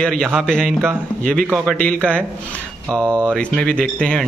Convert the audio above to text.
यार यहाँ पे है इनका, ये भी कॉकटील का है और इसमें भी देखते हैं।